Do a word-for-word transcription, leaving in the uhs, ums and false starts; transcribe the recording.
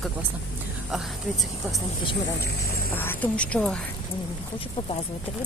Яка класна. А, дивіться, який класний який чемоданчик. А, тому що м, хочу показувати.